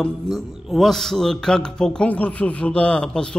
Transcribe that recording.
У вас как по конкурсу сюда поступили?